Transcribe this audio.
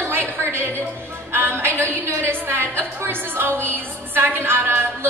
Lighthearted. I know you noticed that, of course, as always, Zach and Ada look